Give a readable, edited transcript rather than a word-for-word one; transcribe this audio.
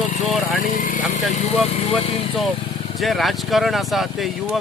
जोर आनी आमच्या युवक युवतींचो जे राजकारण आसा ते युवक.